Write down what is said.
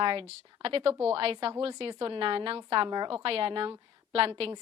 Large. At ito po ay sa whole season na ng summer o kaya ng planting.